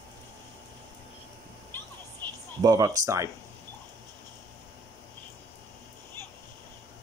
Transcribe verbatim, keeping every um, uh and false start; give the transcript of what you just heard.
Borax type.